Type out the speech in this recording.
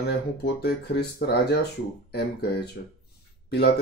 અને હું પોતે ખ્રિસ્ત રાજા છું એમ કહે છે. પિલાતે.